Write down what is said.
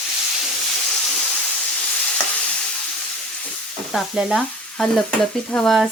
आता आपल्याला हा लपलपीत हवा.